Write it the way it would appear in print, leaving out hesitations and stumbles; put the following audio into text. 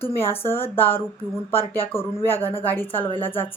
तुम्ही असं दारू पिऊन पार्ट्या करून वेगानं गाडी चालवायला जात.